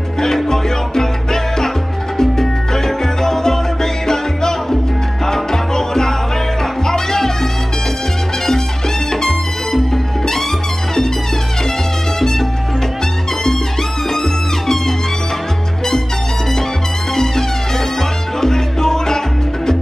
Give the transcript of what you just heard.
Que cogió candela, se quedó dormida y no apagó la vela. ¡Javier! El cuarto de Tula.